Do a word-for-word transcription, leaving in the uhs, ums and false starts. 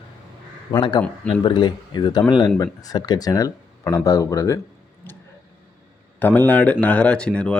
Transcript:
வணக்கம் நண்பர்களே, இது தமிழ் நண்பன் சட்கட் சேனல். இப்போ நான் பார்க்க போகிறது தமிழ்நாடு நகராட்சி நிர்வாக.